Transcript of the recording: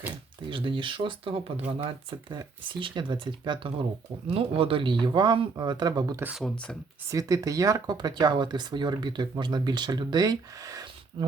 Тиждень із 6 по 12 січня 25 року. Ну, водолії, вам треба бути сонцем. Світити ярко, притягувати в свою орбіту як можна більше людей.